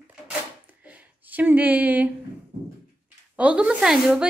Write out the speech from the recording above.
Şimdi oldu mu sence baba?